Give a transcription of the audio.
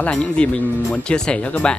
Đó là những gì mình muốn chia sẻ cho các bạn.